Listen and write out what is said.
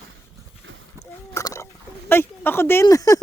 Ay, ako din.